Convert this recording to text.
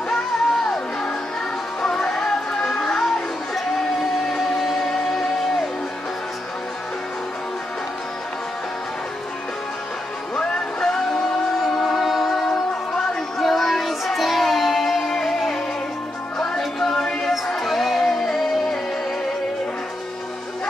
No, I stay. What a glorious day.